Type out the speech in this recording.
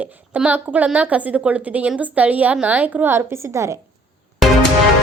ತಮ್ಮ ಹಕ್ಕುಗಳನ್ನು ಕಸಿದುಕೊಳ್ಳುತ್ತಿದೆ ಎಂದು ಸ್ಥಳೀಯ ನಾಯಕರು ಆರೋಪಿಸಿದ್ದಾರೆ.